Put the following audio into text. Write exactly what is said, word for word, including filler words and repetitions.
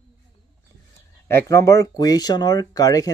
এক number কুৱেশ্যনৰ correct.